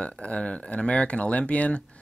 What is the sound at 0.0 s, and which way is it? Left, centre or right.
Speech, left.